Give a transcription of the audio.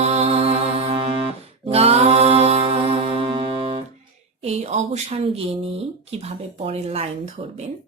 গা। এই অবসান গেয়ে নিয়ে কিভাবে পরের লাইন ধরবেন।